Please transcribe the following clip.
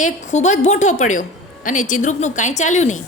એ ખૂબ જ ભોંઠો પડ્યો અને ચિદ્રુપનું કાંઈ ચાલ્યું નહીં.